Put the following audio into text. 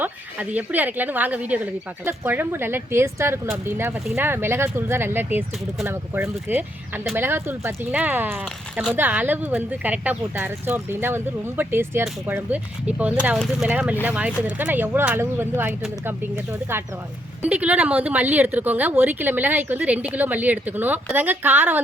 அது எப்படி அரைக்கலாம்னு வாங்க வீடியோக்குள்ள போய் பார்க்கலாம். இந்த குழம்பு நல்லா டேஸ்ட்டாக இருக்கணும் அப்படின்னா பார்த்தீங்கன்னா மிளகாத்தூள் தான் நல்லா டேஸ்ட் கொடுக்கும் நமக்கு குழம்புக்கு. அந்த மிளகாத்தூள் பார்த்தீங்கன்னா நம்ம வந்து அளவு வந்து கரெக்டாக போட்டு அரைச்சோம் அப்படின்னா வந்து ரொம்ப டேஸ்டியாக இருக்கும் குழம்பு. இப்போ வந்து நான் வந்து மிளகா மல்லிலாம் வாங்கிட்டு வந்திருக்கேன். நான் எவ்வளோ அளவு வந்து வாங்கிட்டு வந்திருக்கேன் அப்படிங்கிறத வந்து காட்டுருவாங்க. 2 கிலோ நம்ம வந்து மல்லி எடுத்துருக்கோங்க. 1 கிலோ மிளகாய்க்கு வந்து 2 கிலோ மல்லி எடுத்துக்கணும். அதாங்க காரம்.